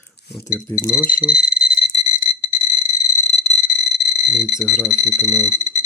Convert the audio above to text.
От я підношу. Дивіться графік на.